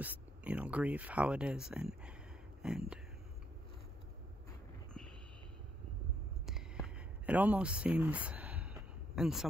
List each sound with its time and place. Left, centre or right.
0.0 s speech: centre
7.2 s speech: centre